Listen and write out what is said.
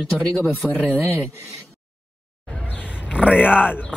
Puerto Rico pues fue RD. Real.